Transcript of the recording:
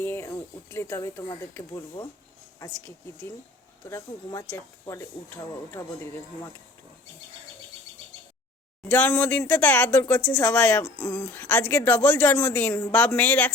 উঠলে তবে তোমাদেরকে বলবো আজকে কি দিন। তোরা এখন ঘুমাচ্ছে, একটু পরে উঠাবো ওদেরকে, ঘুমাক একটু। জন্মদিন তো তাই আদর করছে সবাই। আজকে ডবল জন্মদিন, বাপ মেয়ের।